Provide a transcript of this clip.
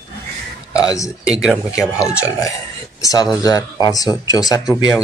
आज 1 ग्राम का क्या भाव चल रहा है? 7,564 रुपया।